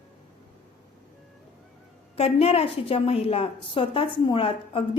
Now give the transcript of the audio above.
कन्या राशीच्या महिला स्वतःच मुळात अगदी.